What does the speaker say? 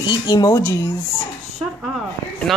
Eat emojis. Shut up.